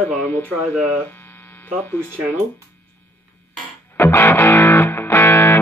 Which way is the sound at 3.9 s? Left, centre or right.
Left.